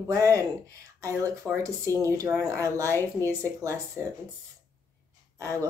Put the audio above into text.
I look forward to seeing you during our live music lessons. I will.